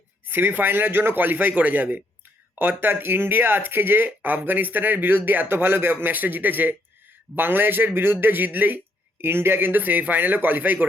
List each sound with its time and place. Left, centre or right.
0.3 s speech: right